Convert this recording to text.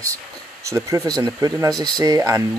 So the proof is in the pudding, as they say, and